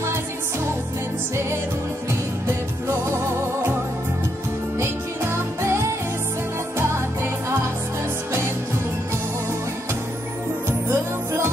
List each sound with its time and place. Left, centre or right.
4.7 s music: right